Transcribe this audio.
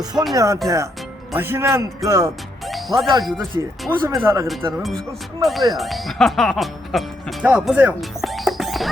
손녀한테 맛있는 그 과자를 주듯이 웃으면서 하라 그랬잖아요. 왜 무슨 성난 거야? 자, 보세요.